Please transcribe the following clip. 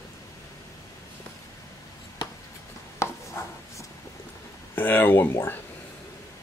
And one more.